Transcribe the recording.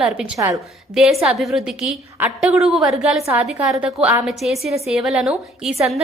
అర్పించారు. దేశ అభివృద్ధికి, అట్టడుగు వర్గాల సాధికారతకు ఆమె చేసిన సేవలను ఈ సందర్భంగా.